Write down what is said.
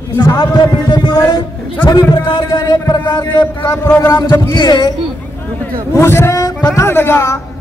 हिसाब से बीजेपी वाले सभी प्रकार के अनेक प्रकार के का प्रोग्राम जब किए, उसे पता लगा।